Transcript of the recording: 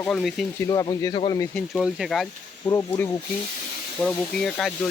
সকল মেশিন ছিল এবং যে সকল মেশিন চলছে কাজ, পুরোপুরি বুকিং, পুরো বুকিংয়ের কাজ চলছে।